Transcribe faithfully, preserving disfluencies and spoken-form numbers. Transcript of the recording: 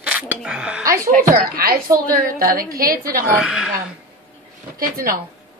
I told her. I told her that the kids and all can come. Kids and all.